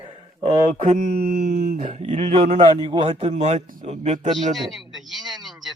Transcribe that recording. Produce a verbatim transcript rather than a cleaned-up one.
어, 근 일 년은 아니고 하여튼 뭐 하여튼 몇 달이나 돼. 이 년입니다. 이 년이 이제.